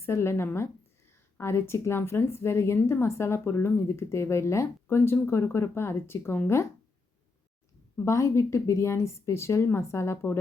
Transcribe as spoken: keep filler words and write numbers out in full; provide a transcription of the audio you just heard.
மிக்சரில் நம்ம அரைச்சிக்கலாம் ஃப்ரெண்ட்ஸ். வேறு எந்த மசாலா பொருளும் இதுக்கு தேவையில்லை. கொஞ்சம் கொர கொரப்பாக அரைச்சிக்கோங்க. பாய் வீட்டு பிரியாணி ஸ்பெஷல் மசாலா பவுடர்.